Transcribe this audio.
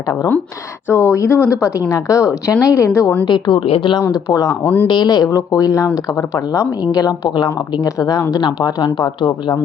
வரும். ஸோ இது வந்து பார்த்திங்கனாக்கா சென்னையிலேருந்து one day tour எதெல்லாம் வந்து போகலாம், ஒன் டேயில் எவ்வளோ கோயில்லாம் வந்து கவர் பண்ணலாம், எங்கெல்லாம் போகலாம் அப்படிங்கிறத தான் வந்து நான் பார்ட் 1 பார்ட் 2 அப்படிலாம்.